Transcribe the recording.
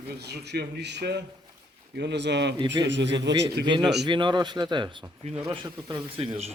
Zrzuciłem liście i one za, myślę, że za 2-3 tygodnie. Winorośle też są. Winorośle to tradycyjnie.